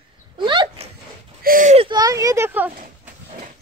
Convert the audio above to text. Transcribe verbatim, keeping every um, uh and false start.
Look! स्वांग ये देखो।